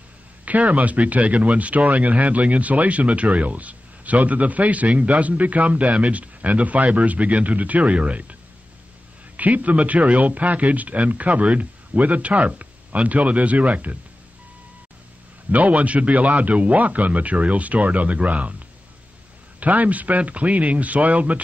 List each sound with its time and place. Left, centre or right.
0.5 s speech: right
9.4 s speech: right
15.5 s speech: right
19.6 s a man's voice: right